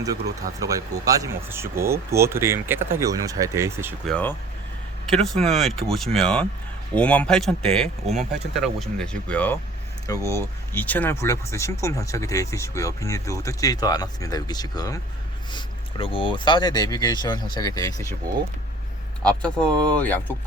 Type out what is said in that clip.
적으로 다 들어가 있고 빠짐 없으시고 도어 트림 깨끗하게 운용 잘 되어 있으시고요. 키로수는 이렇게 보시면 58,000대, 58,000대라고 보시면 되시고요. 그리고 2채널 블랙박스 신품 장착이 되어 있으시고요. 비닐도 뜯지도 않았습니다, 여기 지금. 그리고 사제 내비게이션 장착이 되어 있으시고 앞좌석 양쪽.